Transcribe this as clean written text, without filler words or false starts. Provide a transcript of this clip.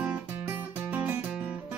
(no speech)